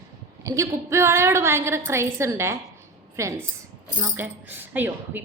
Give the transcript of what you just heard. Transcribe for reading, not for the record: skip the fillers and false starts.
എനിക്ക് കുപ്പിവളയോട് ഭയങ്കര ക്രൈസ് ഉണ്ടേ ഫ്രണ്ട്സ്. നോക്കേ, അയ്യോ.